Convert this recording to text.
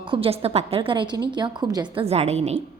खूप जास्त पातळ करायची नाही किंवा खूप जास्त जाडही नाही.